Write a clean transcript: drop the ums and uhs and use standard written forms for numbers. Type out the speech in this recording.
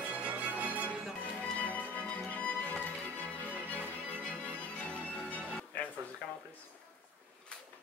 And for the camera, please.